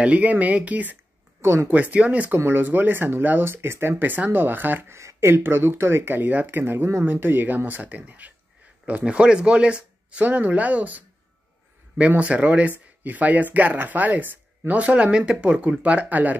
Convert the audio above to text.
La Liga MX, con cuestiones como los goles anulados, está empezando a bajar el producto de calidad que en algún momento llegamos a tener. Los mejores goles son anulados. Vemos errores y fallas garrafales, no solamente por culpar al